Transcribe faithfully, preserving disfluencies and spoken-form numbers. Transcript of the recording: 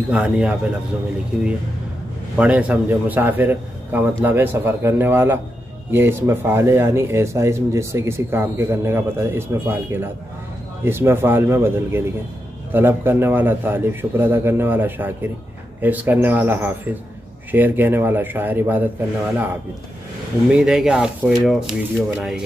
कहानी यहाँ पे लफ्ज़ों में लिखी हुई है, पढ़ें समझो। मुसाफिर का मतलब है सफ़र करने वाला। ये इसमें फ़ाल है, यानी ऐसा इसम जिससे किसी काम के करने का पता है, इसमें फ़ाल कहलाता। इसमें फ़ाल में बदल के लिखें। तलब करने वाला तालिब, शुक्र अदा करने वाला शाकिर, हिफ्ज़ करने वाला हाफिज़, शेर कहने वाला शायर, इबादत करने वाला आबिद। उम्मीद है कि आपको ये जो वीडियो बनाई गई।